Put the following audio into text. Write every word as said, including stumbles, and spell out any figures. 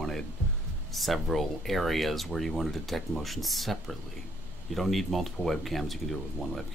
Wanted several areas where you want to detect motion separately. You don't need multiple webcams, you can do it with one webcam.